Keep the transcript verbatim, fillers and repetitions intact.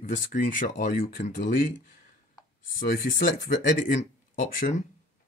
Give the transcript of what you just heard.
the screenshot or you can delete. So if you select the editing option,